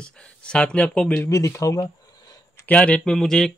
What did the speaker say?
साथ में आपको बिल भी दिखाऊंगा क्या रेट में मुझे।